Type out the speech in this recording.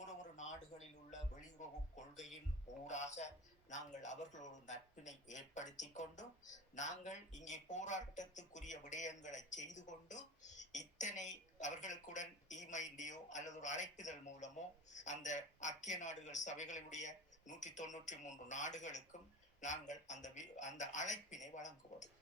ஒரு நாடுகளில் உள்ள வெளியுறவு கொள்கையின் ஊடாக நாங்கள் அவர்களோடு நட்பினை ஏற்படுத்தி கொண்டு, நாங்கள் இங்கே போராட்டத்துக்குரிய விடயங்களை செய்து கொண்டு, இத்தனை அவர்களுக்குடன் இமெயிலையோ அல்லது ஒரு அழைப்புதல் மூலமோ அந்த ஐக்கிய நாடுகள் சபைகளினுடைய 193 நாடுகளுக்கும் நாங்கள் அந்த அழைப்பினை வழங்குவது.